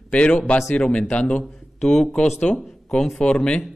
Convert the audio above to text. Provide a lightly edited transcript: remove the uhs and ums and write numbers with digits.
Pero vas a ir aumentando tu costo conforme.